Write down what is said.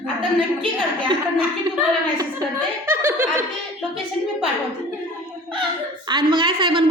आता नक्की करते, आता नक्की तुम्हाला मेसेज करते आणि ते लोकेशन मी पाठवते. आणि मग आई साहेबांना.